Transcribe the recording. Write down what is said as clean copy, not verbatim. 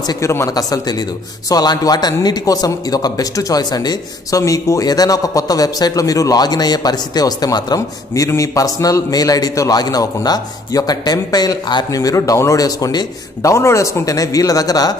Secure మనకు అస్సలు తెలియదు. సో అలాంటి వాటి అన్నిటి కోసం ఇది ఒక బెస్ట్ చాయిస్ అండి. సో మీకు ఏదైనా ఒక కొత్త వెబ్సైట్లో మీరు లాగిన్ అయ్యే పరిస్థితి వస్తే మాత్రం మీరు మీ పర్సనల్ మెయిల్ ఐడితో లాగిన్ అవ్వకుండా ఈ యొక్క టెంపైల్ యాప్ని మీరు డౌన్లోడ్ చేసుకోండి. డౌన్లోడ్ చేసుకుంటేనే వీళ్ళ దగ్గర